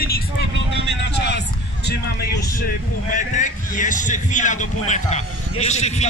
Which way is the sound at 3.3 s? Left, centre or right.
Left.